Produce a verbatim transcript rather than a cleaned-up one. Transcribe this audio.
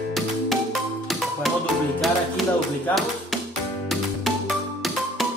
La podemos duplicar aquí, la duplicamos.